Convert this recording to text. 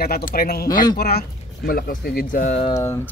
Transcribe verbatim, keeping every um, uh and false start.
Tato pa rin ng Mm. part four ha. Malakas ka gid sa.